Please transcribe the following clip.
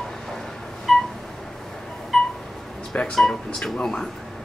This backside opens to Wilmot.